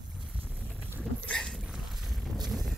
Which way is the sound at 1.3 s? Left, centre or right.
Centre.